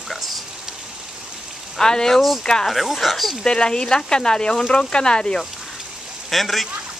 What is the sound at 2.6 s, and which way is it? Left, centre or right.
Speech, centre.